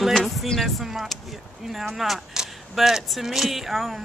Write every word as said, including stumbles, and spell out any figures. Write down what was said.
Unless, you know, somebody, you know, I'm not. But to me, um.